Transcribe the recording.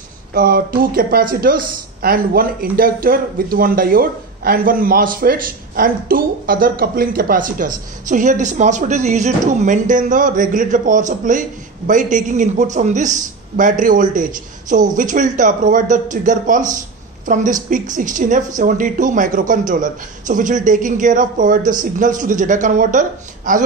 Two capacitors and one inductor with one diode and one MOSFET and two other coupling capacitors. So here this MOSFET is used to maintain the regulated power supply by taking input from this battery voltage, so which will provide the trigger pulse from this PIC16F72 microcontroller, so which will taking care of provide the signals to the JEDEC converter as well.